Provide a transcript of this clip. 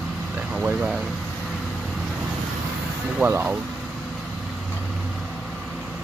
Để họ quay qua muốn qua lộ.